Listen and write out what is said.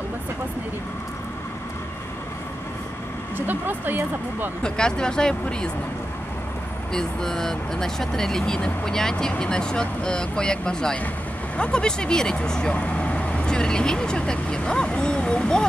У високосний рік? Чи то просто є забобон? Кожен вважає по-різному. Насчет релігійних понятів і насчет ко як бажає. Ну, ко більше вірить у що. Чи в релігійні, чи в такі. Ну, у Бога.